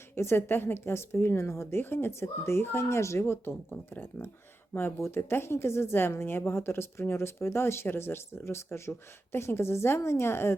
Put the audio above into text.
І це техніка сповільненого дихання, це дихання животом конкретно має бути. Техніка заземлення, я багато раз про нього розповідала, ще раз розкажу. Техніка заземлення.